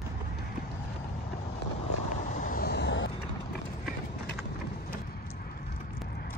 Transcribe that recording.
(no speech)